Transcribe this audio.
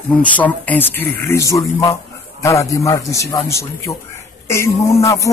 Nous nous sommes inscrits résolument dans la démarche de Sylvanus Olympio et nous n'avons